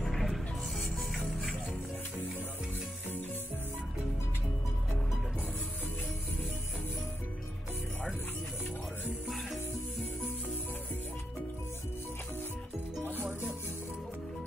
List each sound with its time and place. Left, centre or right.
0.0 s music: centre
13.0 s music: right